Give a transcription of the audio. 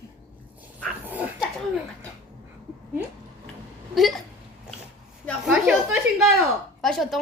아, 짜장면 같아. 응? 야, 맛이 어떠신가요? 맛이 어떤?